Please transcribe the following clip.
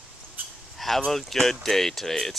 Have a good day today. It's